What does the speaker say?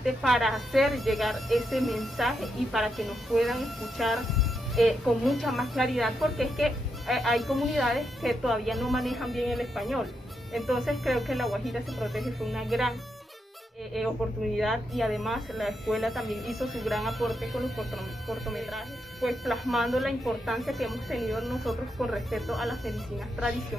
Para hacer llegar ese mensaje y para que nos puedan escuchar con mucha más claridad, porque es que hay comunidades que todavía no manejan bien el español. Entonces creo que La Guajira se Protege fue una gran oportunidad y además la escuela también hizo su gran aporte con los cortometrajes, pues plasmando la importancia que hemos tenido nosotros con respecto a las medicinas tradicionales.